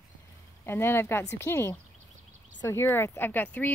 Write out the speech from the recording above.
And then I've got zucchini. So here I've got 3